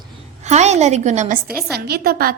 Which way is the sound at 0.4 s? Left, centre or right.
Right.